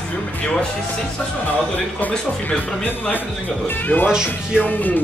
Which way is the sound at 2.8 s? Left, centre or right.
Left.